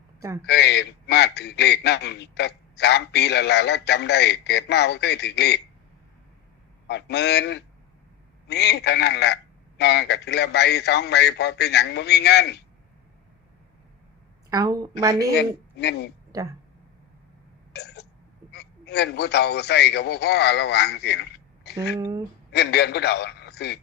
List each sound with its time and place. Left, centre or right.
0.4 s a man's voice: left
6.8 s a man's voice: left
14.5 s a woman's voice: centre
15.3 s a man's voice: left
16.3 s speech: centre
17.7 s throat clearing: left
18.5 s a man's voice: left
21.9 s a woman's voice: centre
22.5 s a man's voice: left